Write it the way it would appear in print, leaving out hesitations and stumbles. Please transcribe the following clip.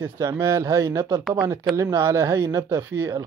استعمال هاي النبتة. طبعا اتكلمنا على هاي النبتة في.